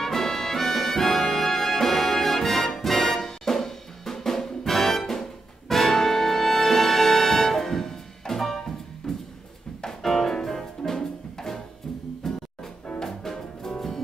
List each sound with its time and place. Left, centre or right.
0.0 s music: centre
9.1 s music: left
9.8 s music: centre